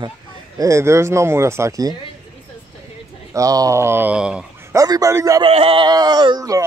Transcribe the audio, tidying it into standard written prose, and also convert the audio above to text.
Hey, there's no Murasaki. There is. He says hair tie. Oh. Everybody grab her hair!